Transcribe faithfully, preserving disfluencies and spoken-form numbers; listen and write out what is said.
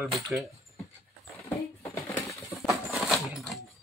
Book.